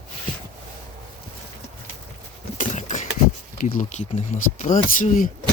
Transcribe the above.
Так, підлокітник у нас працює.